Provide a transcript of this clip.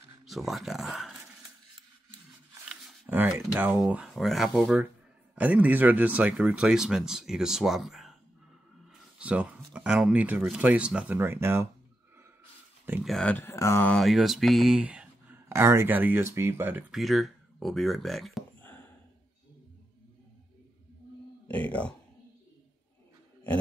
Sovaaka. Alright, now we're gonna hop over. I think these are just like the replacements you can swap. So I don't need to replace nothing right now. Thank God. USB. I already got a USB by the computer. We'll be right back. There you go. And